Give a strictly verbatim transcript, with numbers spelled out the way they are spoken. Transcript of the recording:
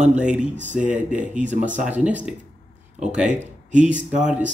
One lady said that he's a misogynistic. Okay, he started.